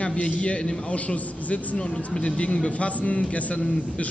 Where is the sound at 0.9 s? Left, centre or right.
Left.